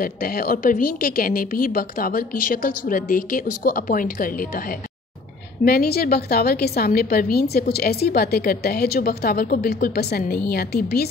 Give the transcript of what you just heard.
करता है और परवीन के कहने पर ही बख्तावर की शक्ल सूरत देख के उसको अपॉइंट कर लेता है। मैनेजर बख्तावर के सामने परवीन से कुछ ऐसी बातें करता है जो बख्तावर को बिल्कुल पसंद नहीं आती। 20